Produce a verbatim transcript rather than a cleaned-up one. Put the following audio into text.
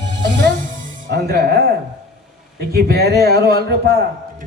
ಅಂದ್ರ? ಅಂದ್ರ ಈಕಿ ಬೇರೆ ಯಾರು ಅಲ್ರಿಪ್ಪ.